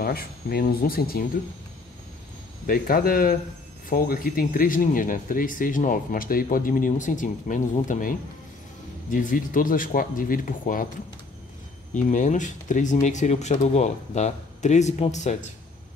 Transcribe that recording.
Embaixo, menos 1 centímetro. Daí cada folga aqui tem 3 linhas, né? 3, 6, 9. Mas daí pode diminuir 1 centímetro, menos 1 também. Divide todas as quatro, divide por 4. E menos 3,5, que seria o puxador gola. Dá 13,7.